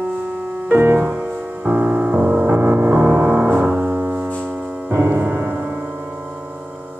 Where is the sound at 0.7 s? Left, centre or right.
Right.